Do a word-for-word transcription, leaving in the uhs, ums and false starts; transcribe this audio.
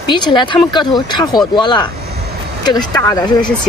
比起来，它们个头差好多了。这个是大的，这个是小。